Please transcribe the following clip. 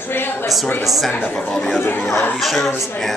Is sort of a send-up of all the other reality shows.